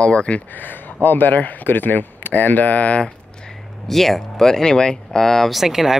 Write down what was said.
All working, all better, good as new. And yeah, but anyway, I was thinking I